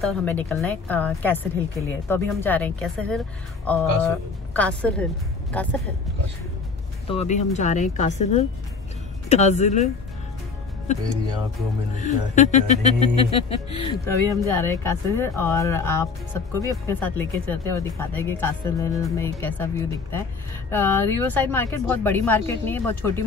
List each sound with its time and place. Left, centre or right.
0.0 s a woman's voice: centre
7.1 s speech: centre
12.0 s a woman's voice: left